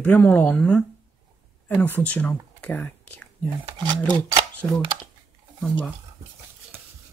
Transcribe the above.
Apriamo l'on e non funziona un cacchio, niente, è rotto, si è rotto, non va.